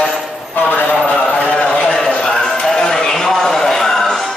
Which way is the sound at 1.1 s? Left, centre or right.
Left.